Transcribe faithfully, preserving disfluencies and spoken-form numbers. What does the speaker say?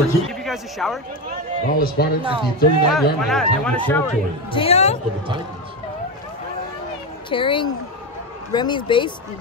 Give you guys a shower? Ball is spotted no. At the thirty-nine yard line. Why not? They want a shower. Gia? For the Titans. Carrying Remy's base.